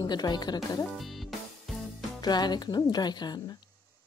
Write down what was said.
Dry කර කර dryer එකෙනුත් dry කරන්න.